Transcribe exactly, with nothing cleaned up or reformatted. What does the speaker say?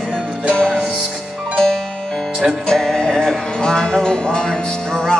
The dusk to bed on a warm straw.